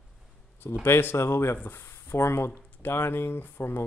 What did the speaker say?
So the base level, we have the formal dining, formal